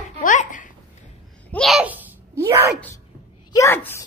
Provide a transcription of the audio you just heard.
What? Yes! Yes! Yes!